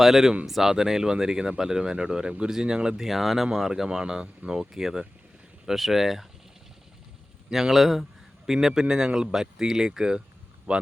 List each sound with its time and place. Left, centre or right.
0.0 s speech: centre
7.5 s speech: centre
10.7 s speech: right